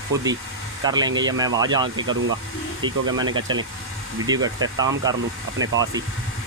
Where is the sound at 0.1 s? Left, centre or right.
Centre.